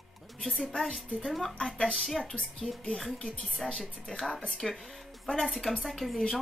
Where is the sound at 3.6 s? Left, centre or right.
Centre.